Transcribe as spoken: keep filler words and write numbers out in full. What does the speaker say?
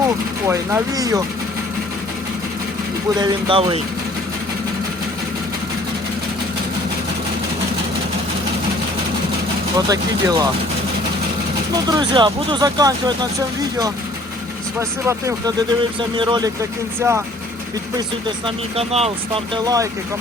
Ой, на вію. І буде він давить. Вот такі дела. Ну, друзья, буду заканчивать на цьому відео. Спасибо тим, хто додивився мій ролик до кінця. Підписуйтесь на мій канал, ставте лайки.